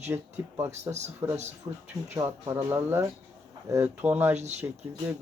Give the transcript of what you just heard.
Tip Box'ta 0'a 0 tüm kağıt paralarla tonajlı şekilde.